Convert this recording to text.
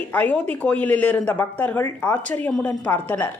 அயோத்தி கோயிலில் இருந்த பக்தர்கள் ஆச்சரியமுடன் பார்த்தனர்.